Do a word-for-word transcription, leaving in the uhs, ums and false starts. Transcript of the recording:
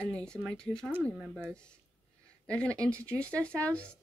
And these are my two family members. They're going to introduce themselves.